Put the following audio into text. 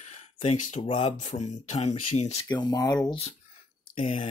Thanks to Rob from Time Machine Scale Models.